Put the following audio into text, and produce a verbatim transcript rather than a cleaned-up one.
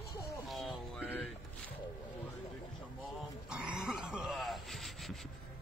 Oh, ey. Oh, dikke sjaman.